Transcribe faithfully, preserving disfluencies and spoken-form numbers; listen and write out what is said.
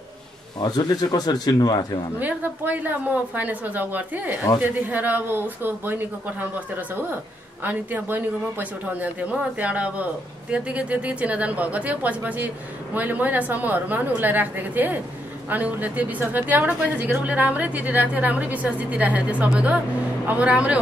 हजुरले चाहिँ कसरी चिन्नु भएको थियो उहाँलाई? मेरो त पहिला म फाइनेन्समा जब गर्थेँ, अनि त्यतिखेर अब उसको बहिनीको कोठामा बस्थ्यो रहेछ हो। अनि त्यहाँ बहिनीकोमा पैसा उठाउन जान्थेँ म। त्यहाँबाट अब त्यतिकै त्यतिकै चिनाजान भएको थियो। पछि पछि मैले महिना समूहहरूमा पनि उसलाई राखिदिएको थिएँ। अनि उसले त्यो विश्वास गरेर त्यहाँबाट पैसा झिकेर उसले राम्रै तिरिरहेको थियो, राम्रै विश्वास जितिराखेको थियो सबैको। अब राम्रै।